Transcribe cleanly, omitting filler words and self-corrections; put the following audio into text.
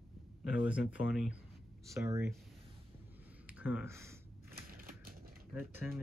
That wasn't funny. Sorry. Huh. That 10.